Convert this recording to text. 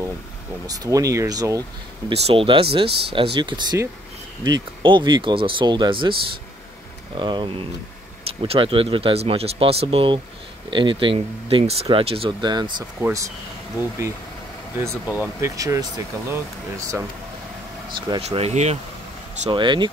Almost 20 years old, will be sold as is. As you can see, all vehicles are sold as is. We try to advertise as much as possible. Anything dings, scratches or dents, of course, will be visible on pictures. Take a look. There's some scratch right here. So any